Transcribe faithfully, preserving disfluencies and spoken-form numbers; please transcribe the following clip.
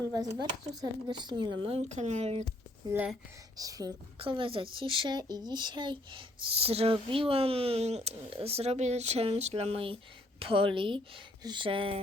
Was bardzo serdecznie na moim kanale Świnkowe Zacisze i dzisiaj zrobiłam, zrobię challenge dla mojej Poli, że